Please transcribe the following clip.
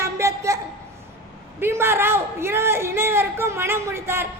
அம்பேத்கர் பீமாராவ் இணைவருக்கும் மணம் முடித்தார்.